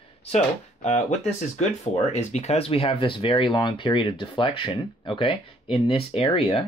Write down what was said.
So what this is good for is because we have this very long period of deflection, okay, in this area.